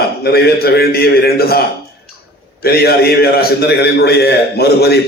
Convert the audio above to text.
நிறைவேற்ற வேண்டியவை இரண்டுதான். பெரியார் ஈவேரா சிந்தனைகளினுடைய மறுபதிப்பு.